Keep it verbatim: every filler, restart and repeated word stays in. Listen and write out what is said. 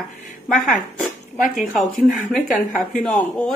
มาค่ะ มากินข้าวกินน้ำด้วยกันค่ะ พี่น้องโอ้